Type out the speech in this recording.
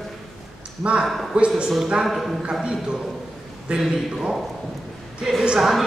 Ma questo è soltanto un capitolo del libro che esamina.